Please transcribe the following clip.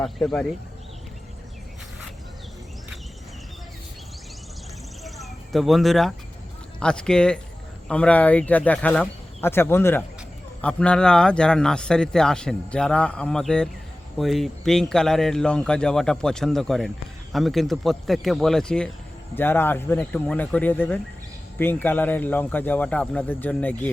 রাখতে পারি। তো বন্ধুরা, আজকে আমরা এইটা দেখালাম। আচ্ছা বন্ধুরা, আপনারা যারা নার্সারিতে আসেন, যারা আমাদের ওই পিঙ্ক কালারের লঙ্কা জবাটা পছন্দ করেন, আমি কিন্তু প্রত্যেককে বলেছি যারা আসবেন একটু মনে করিয়ে দেবেন, পিঙ্ক কালারের লঙ্কা জবাটা আপনাদের জন্য গিফট।